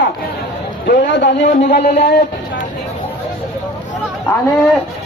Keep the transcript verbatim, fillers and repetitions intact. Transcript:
जोड्या दाणीवर निघालेल्या आहेत आणि.